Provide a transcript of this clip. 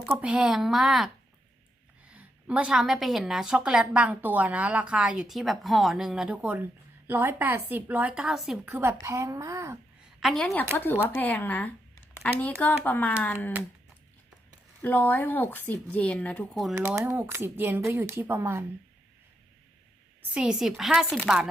ก็แพงมาก เมื่อเช้าแม่ไปเห็นนะ ช็อกโกแลตบางตัวนะ ราคาอยู่ที่แบบห่อหนึ่งนะทุกคน180 190คือแบบแพงมาก อันนี้เนี่ยก็ถือว่าแพงนะ อันนี้ก็ประมาณ160เยนนะทุกคน160เยนก็อยู่ที่ประมาณ40-50บาทนะ